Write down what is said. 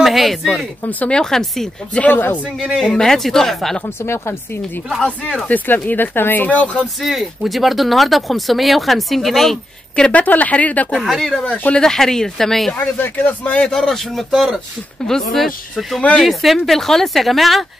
أمهات برضه 550 دي حلوة قوي. 550 جنيه. امهاتي تحفة على 550 دي. في الحصيرة. تسلم إيدك. تمام. 550. ودي برضه النهارده ب 550 جنيه. كريبات ولا حرير ده كله؟ حرير يا باشا. كل ده حرير. تمام. في حاجة زي كده اسمها إيه؟ طرش في المتطرش. بص 600. دي simple خالص يا جماعة.